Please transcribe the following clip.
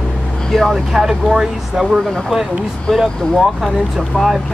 Get all the categories that we're gonna put, and we split up the wall kind of into 5